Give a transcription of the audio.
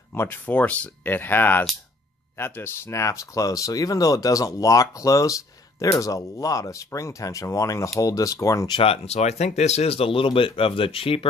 Much force it has. That just snaps closed. So even though it doesn't lock close, there's a lot of spring tension wanting to hold this Gordon shut. And so I think this is a little bit of the cheaper.